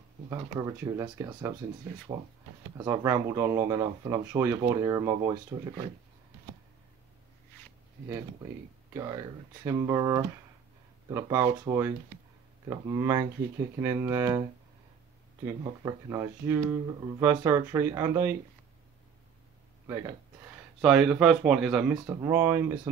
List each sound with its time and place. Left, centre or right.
0.3 s speech: centre
8.9 s speech: centre
15.4 s speech: centre
20.8 s speech: centre